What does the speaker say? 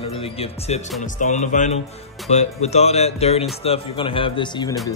To really give tips on installing the vinyl, but with all that dirt and stuff, you're gonna have this even if it